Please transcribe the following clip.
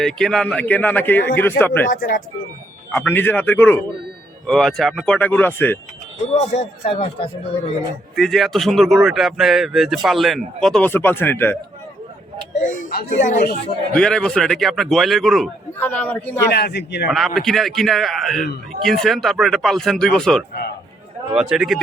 কেনা কেনা নাকি গৃহস্থ আপনি? আপনার নিজের হাতের গরু? ও আচ্ছা, আপনার কয়টা গরু আছে? গরু আছে চার পাঁচটা ছোট গরু গুলো। তো এই যে এত সুন্দর গরু, এটা আপনি যে পাললেন, কত বছর পালছেন এটা? এই 2-2.5 বছর। 2-2.5 বছর। এটা কি আপনার গোয়ালের গরু? না না, আমার কিনা আছে। মানে আপনি কিনা কিনা কিনছেন, তারপর এটা পালছেন 2 বছর। ও আচ্ছা, এটা কি?